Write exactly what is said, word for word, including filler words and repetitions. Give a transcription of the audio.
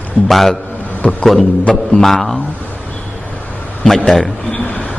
បើកប្រគុណវឹបមកមិនទៅ។